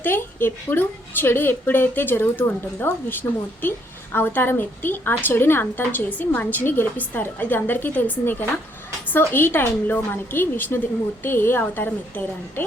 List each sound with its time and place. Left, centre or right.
0.0 s a woman's voice: left
11.6 s a woman's voice: left